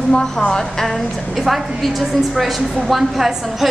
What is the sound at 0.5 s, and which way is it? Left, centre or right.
Speech, centre.